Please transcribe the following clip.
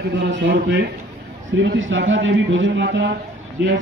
के द्वारा 100 रुपये। श्रीमती शाखा देवी भोजन माता।